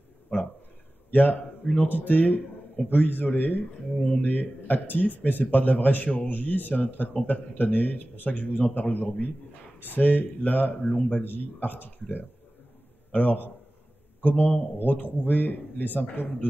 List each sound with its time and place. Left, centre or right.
0.3 s a sound: left
1.1 s speech: left
1.6 s speech: left
1.9 s a man's voice: left
6.1 s speech: left
9.8 s speech: left
10.7 s a man's voice: left
11.3 s a man's voice: left
13.1 s a man's voice: left